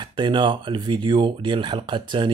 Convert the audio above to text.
حطينا الفيديو ديال الحلقة الثانية.